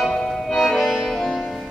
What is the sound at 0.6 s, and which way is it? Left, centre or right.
Music, centre.